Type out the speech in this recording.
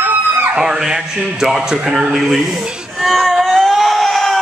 Hard action, dog took an early lead.